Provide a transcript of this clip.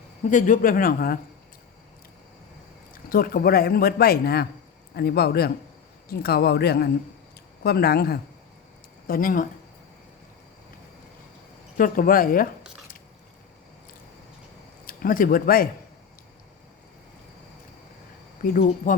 มันจะยุบเลยพี่น้องค่ะ สดกับบ่ได้มันเบิดใบนะ อันนี้เว้าเรื่อง กินข้าวเว้าเรื่องอัน ความดังค่ะ ตอนยังน้อย สดกับบ่ได้เด้อ มันสิเบิดไว้ พี่ดูพ่อ